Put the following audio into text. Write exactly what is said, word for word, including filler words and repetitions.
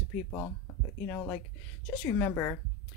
To people, you know, like, just remember.